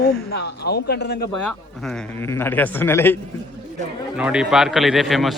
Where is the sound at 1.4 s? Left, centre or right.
Centre.